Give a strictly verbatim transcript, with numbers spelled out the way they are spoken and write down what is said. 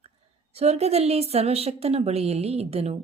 ಸ್ವರ್ಗದಲ್ಲಿ ಸರ್ವಶಕ್ತನ ಬಳಿಯಲ್ಲಿ ಇದ್ದನು.